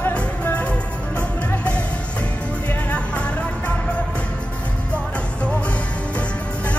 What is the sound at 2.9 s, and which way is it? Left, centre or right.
Music, left.